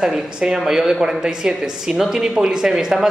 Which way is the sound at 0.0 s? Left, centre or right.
Centre.